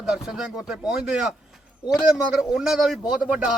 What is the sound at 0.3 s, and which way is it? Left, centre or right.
Speech, centre.